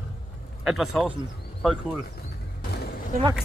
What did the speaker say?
Etwashausen, voll cool. Der Max.